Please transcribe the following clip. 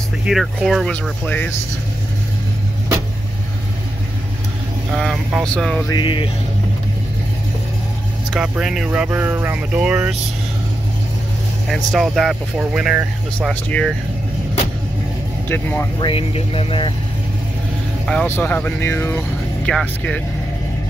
The heater core was replaced. Also, it's got brand new rubber around the doors. I installed that before winter this last year. Didn't want rain getting in there. I also have a new gasket.